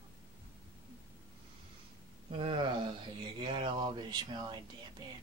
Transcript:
You gotta love the smell of damp air.